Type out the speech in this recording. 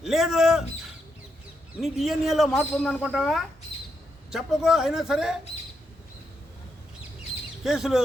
లేదు నీ డిఎన్ఏలో మార్పు ఉందనుకుంటావా? చెప్పకు, అయినా సరే కేసులు.